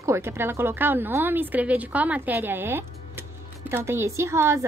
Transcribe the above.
Cor, que é pra ela colocar o nome, escrever de qual matéria é. Então, tem esse rosa,